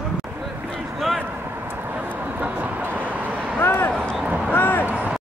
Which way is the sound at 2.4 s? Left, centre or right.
Right.